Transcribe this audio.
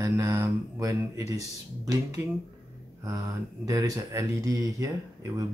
And when it is blinking, there is a LED here. It will